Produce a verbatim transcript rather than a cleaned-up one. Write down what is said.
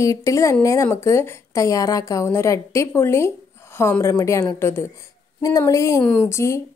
വീട്ടിൽ തന്നെ നമുക്ക് തയ്യാറാക്കാവുന്ന ഒരു അടിപൊളി ഹോം റെമഡിയാണ് കേട്ടോ ഇത്. ഇനി നമ്മൾ ഈ ഇഞ്ചി